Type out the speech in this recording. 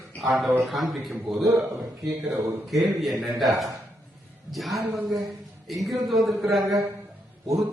ஆண்டவர் காண்பிக்கும் போது அவர் கேட்கிற ஒரு கேள்வி என்னண்டா, யார் இவங்க, எங்கிருந்து வந்திருக்கிறாங்க? ஒரு